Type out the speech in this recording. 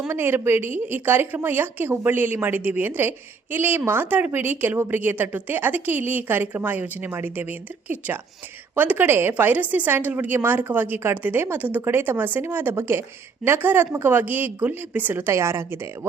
ಸುಮ್ಮನೆ ಇರಬೇಡಿ. ಈ ಕಾರ್ಯಕ್ರಮ ಯಾಕೆ ಹುಬ್ಬಳ್ಳಿಯಲ್ಲಿ ಮಾಡಿದ್ದೀವಿ ಅಂದರೆ, ಇಲ್ಲಿ ಮಾತಾಡಬೇಡಿ, ಕೆಲವೊಬ್ಬರಿಗೆ ತಟ್ಟುತ್ತೆ, ಅದಕ್ಕೆ ಇಲ್ಲಿ ಈ ಕಾರ್ಯಕ್ರಮ ಆಯೋಜನೆ ಮಾಡಿದ್ದೇವೆ ಎಂದು ಕಿಚ್ಚ. ಒಂದು ಕಡೆ ಪೈರಸಿ ಸ್ಯಾಂಡಲ್ವುಡ್ಗೆ ಮಾರಕವಾಗಿ ಕಾಡ್ತಿದೆ, ಮತ್ತೊಂದು ಕಡೆ ತಮ್ಮ ಸಿನಿಮಾದ ಬಗ್ಗೆ ನಕಾರಾತ್ಮಕವಾಗಿ ಗುಲ್ಲೆಬ್ಬಿಸಲು ತಯಾರಾಗಿದೆ.